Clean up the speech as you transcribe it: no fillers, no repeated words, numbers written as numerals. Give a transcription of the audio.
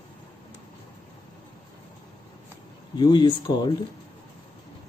U is called.